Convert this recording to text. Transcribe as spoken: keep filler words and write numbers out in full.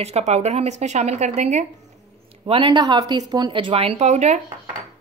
मिर्च का पाउडर हम इसमें शामिल कर देंगे। One and half teaspoon अजवाइन पाउडर।